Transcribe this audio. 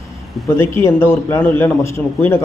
இப்போதைக்கு எந்த ஒரு பிளானும் இல்லை. நம்ம ஃபஸ்ட்டு நம்ம குயினை.